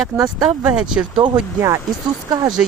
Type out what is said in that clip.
Як настав вечір того дня, Ісус каже.